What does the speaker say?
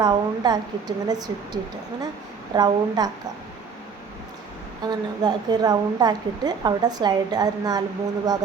റൗണ്ടാക്കിയിട്ട് ഇങ്ങനെ ചുറ്റിയിട്ട് അങ്ങനെ റൗണ്ടാക്കുക. അങ്ങനെ ഇതാക്കി റൗണ്ടാക്കിയിട്ട് അവിടെ സ്ലൈഡ് അത് നാല് മൂന്ന് ഭാഗം.